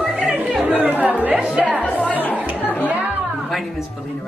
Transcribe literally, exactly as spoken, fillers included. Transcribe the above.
Delicious. Yeah. My name is Paulina.